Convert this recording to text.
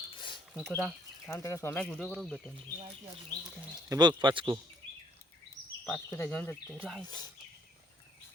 नको, थांब थांब, त्याका सोम्याक व्हिडिओ करूक भेटेल. हे बघ पाचको. पाच कुठे घेऊन जाते.